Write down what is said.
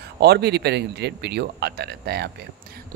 और भी repairing related video आता रहता है यहाँ पे। तो।